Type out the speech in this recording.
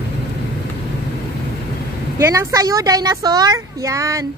Yan ang sayo, dinosaur. Yan.